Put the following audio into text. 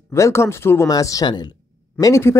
Welcome to TurboMath channel. Many people